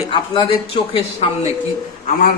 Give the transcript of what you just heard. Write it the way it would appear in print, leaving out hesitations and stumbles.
আপনাদের চোখের সামনে কি আমার।